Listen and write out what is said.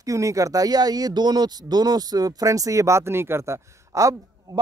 क्यों नहीं करता, या ये दोनों फ्रेंड से ये बात नहीं करता। अब।